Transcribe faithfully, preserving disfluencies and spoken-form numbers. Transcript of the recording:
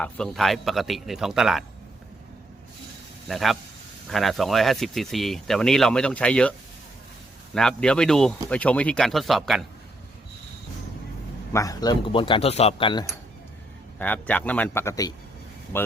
เฟืองท้ายปกติในท้องตลาด นะครับ ขนาด สองร้อยห้าสิบซีซีแต่วันนี้เราไม่ต้องใช้เยอะ นะครับ เดี๋ยวไปดูไปชมวิธีการทดสอบกัน มาเริ่มกระบวนการทดสอบกัน นะครับ จากน้ำมันปกติ